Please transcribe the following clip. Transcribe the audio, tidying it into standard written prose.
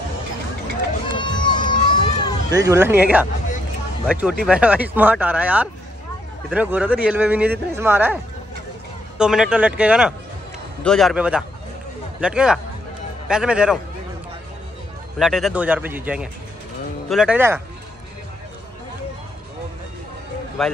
तुझे झूलना नहीं है क्या भाई? चोटी पहना भाई, स्मार्ट आ रहा है यार। इतने गोरा तो रियल में भी नहीं जितने इसमें आ रहा है। 2 मिनट तो लटकेगा ना, 2000 रुपये बता, लटकेगा? पैसे मैं दे रहा हूँ, लटके तो 2000 रुपये जीत जाएंगे। तू लटक जाएगा भाई?